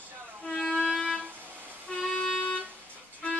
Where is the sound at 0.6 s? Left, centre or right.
Left.